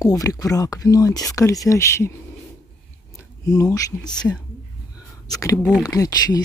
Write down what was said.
Коврик в раковину антискользящий. Ножницы. Скребок для чистки.